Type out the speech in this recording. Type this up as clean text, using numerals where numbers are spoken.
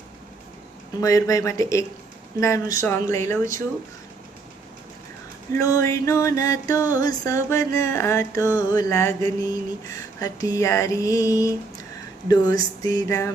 મયુરભાઈ માટે એક નાનું સોંગ લઈ લઉં છું. લોહીનો નતો સંબંધ, આ તો લાગણીની હથિયારી, દોસ્તીના.